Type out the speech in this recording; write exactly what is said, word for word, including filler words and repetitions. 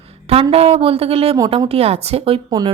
ঠান্ডা বলতে গেলে মোটামুটি আছে, ওই পনেরো।